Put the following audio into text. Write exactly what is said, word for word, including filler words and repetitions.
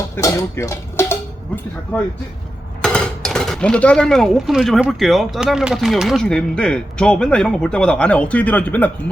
세팅해볼게요. 물기 잘 들어가겠지? 먼저 짜장면 오픈을 좀 해볼게요. 짜장면 같은 경우 이런 식으로 돼 있는데 저 맨날 이런 거 볼 때마다 안에 어떻게 들어있는지 맨날 궁금.